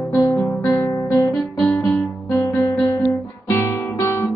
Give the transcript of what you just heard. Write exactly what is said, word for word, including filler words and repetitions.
(no speech)